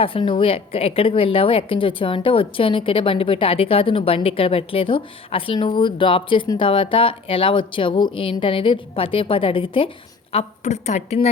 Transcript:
అసలు నువ్వు ఎక్కడికి వెళ్ళావు, ఎక్కడి నుంచి వచ్చావు అంటే, వచ్చాను ఇక్కడే బండి పెట్టా. అది కాదు, నువ్వు బండి ఇక్కడ పెట్టలేదు, అసలు నువ్వు డ్రాప్ చేసిన తర్వాత ఎలా వచ్చావు ఏంటనేది పదే పదే అడిగితే అప్పుడు తట్టింది.